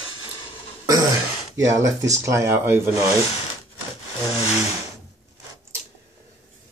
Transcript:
Yeah, I left this clay out overnight.